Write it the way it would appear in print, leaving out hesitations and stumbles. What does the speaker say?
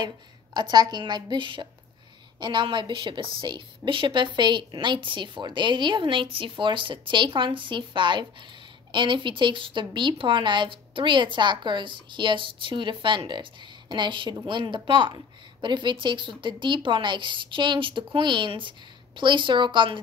Attacking my bishop. And now my bishop is safe. Bishop f8, knight c4. The idea of knight c4 is to take on c5, and if he takes the b pawn, I have three attackers, he has two defenders, and I should win the pawn. But if he takes with the d pawn, I exchange the queens, place a rook on the